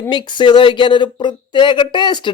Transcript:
Mix ചെയ്ത് കഴിക്കാൻ ഒരു പ്രത്യേക ടേസ്റ്റ്.